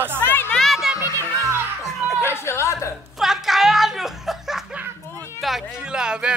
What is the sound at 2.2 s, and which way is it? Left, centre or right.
Speech, left.